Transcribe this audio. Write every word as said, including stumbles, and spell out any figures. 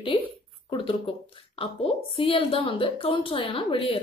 கொடுத்துருக்கோம். அப்போ சிஎல் தான் வந்து கவுண்டர் அயானா வெளியேறும்.